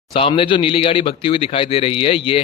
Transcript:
सामने जो नीली गाड़ी भगती हुई दिखाई दे रही है ये